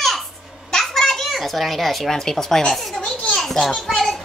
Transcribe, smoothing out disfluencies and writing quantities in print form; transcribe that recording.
That's what I do. That's what Ernie does. She runs people's playlists. This is the weekend. So. Big playlist.